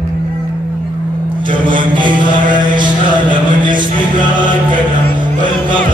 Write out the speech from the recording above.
د منګي غاړه یې شنه لمن یې سپینه کړه. بل.